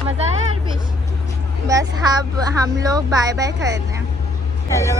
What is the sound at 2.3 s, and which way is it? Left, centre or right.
Speech, centre.